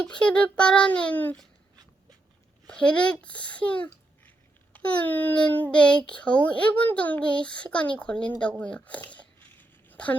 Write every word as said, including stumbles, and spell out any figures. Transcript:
피를 빨아낸 배를 치우는데 겨우 일 분 정도의 시간이 걸린다고 해요.